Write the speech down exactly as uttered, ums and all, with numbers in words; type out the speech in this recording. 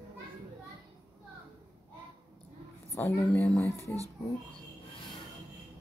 Follow me on my Facebook.